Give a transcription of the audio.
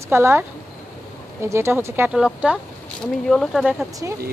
Colour, এই যে এটা হচ্ছে ক্যাটালগটা। আমি ইয়েলোটা দেখাচ্ছি।